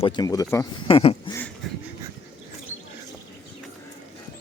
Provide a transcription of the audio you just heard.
Потім буде, так?